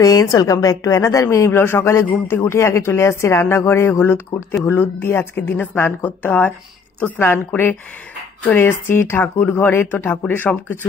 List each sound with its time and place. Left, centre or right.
0.0 s a woman's voice: left